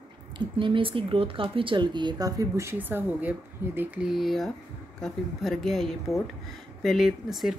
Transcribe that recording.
इतने में इसकी ग्रोथ काफ़ी चल गई है, काफ़ी बुशी सा हो गया। ये देख लीजिए आप, काफ़ी भर गया है ये पॉट। पहले सिर्फ।